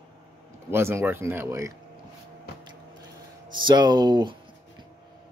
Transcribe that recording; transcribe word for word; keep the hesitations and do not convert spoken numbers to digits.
Wasn't working that way. So.